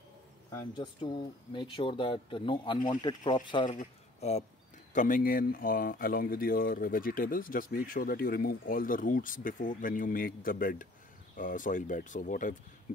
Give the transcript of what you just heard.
And just to make sure that no unwanted crops are coming in along with your vegetables, just make sure that you remove all the roots before when you make the bed, soil bed. So what I've